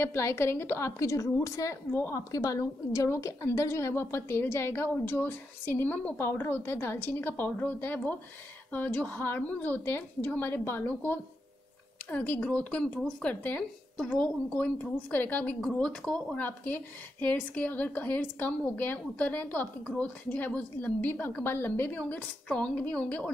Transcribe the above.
Apply करेंगे तो आपके जो रूट्स हैं वो आपके बालों जड़ों के अंदर जो है वो आपका तेल जाएगा। और जो सिनेमन पाउडर होता है, दालचीनी का पाउडर होता है, वो जो हार्मोन्स होते हैं जो हमारे बालों को की ग्रोथ को इम्प्रूव करते हैं, तो वो उनको इम्प्रूव करेगा आपकी ग्रोथ को। और आपके हेयर्स के अगर हेयर्स कम हो गए हैं, उतर रहे हैं, तो आपकी ग्रोथ जो है वो लंबी, आपके बाल लंबे भी होंगे, स्ट्रॉन्ग भी होंगे और।